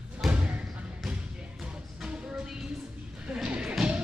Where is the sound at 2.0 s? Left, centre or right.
Right.